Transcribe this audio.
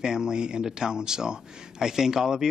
Family into town. So I thank all of you.